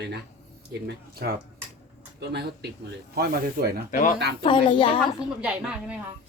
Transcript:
เลยนะ เห็นไหม ครับ ต้นไม้เขาติดหมดเลย ห้อยมาสวยๆนะ แต่ว่า ตามต้นไม้ ไฟระยะ ทำซุ้มแบบใหญ่มากใช่ไหมคะ